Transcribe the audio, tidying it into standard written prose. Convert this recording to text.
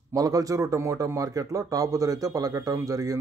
Molakalacheruvu tomato మార్కెట్లో top ధర అయితే పలకటం జరిగింది.